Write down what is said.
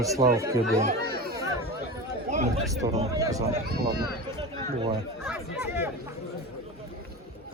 Слава вкидає. Не в ту сторону показав. Ладно, буває.